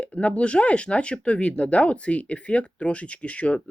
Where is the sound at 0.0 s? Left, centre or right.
Left.